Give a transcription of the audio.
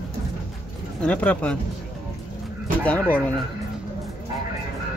Mana propan. Plitani bor mana.